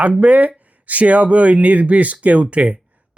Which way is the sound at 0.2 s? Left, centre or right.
Right.